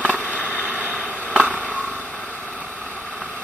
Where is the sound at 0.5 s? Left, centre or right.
Right.